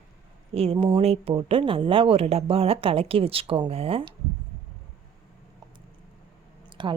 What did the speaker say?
இது மூணையும் போட்டு நல்லா ஒரு டப்பாவில் கலக்கி வச்சுக்கோங்க.